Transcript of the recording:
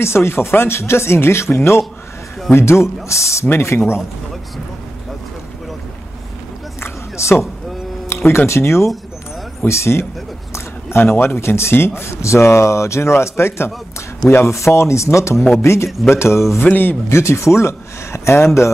Sorry for French, just English will know we do many things wrong. So we continue, we see, and what we can see, the general aspect, we have a phone is not more big, but very beautiful and